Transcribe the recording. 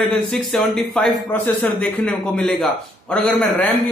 675 processor देखने को मिलेगा। और अगर मैं रैम की